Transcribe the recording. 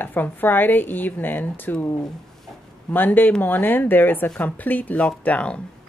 From Friday evening to Monday morning, there is a complete lockdown.